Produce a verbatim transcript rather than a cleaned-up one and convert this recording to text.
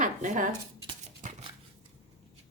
นะคะ